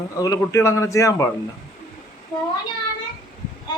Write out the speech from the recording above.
അതുപോലെ കുട്ടികളങ്ങനെ ചെയ്യാൻ പാടില്ല. മോനാണ്.